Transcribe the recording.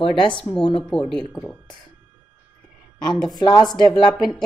As monopodial growth. And the flowers develop in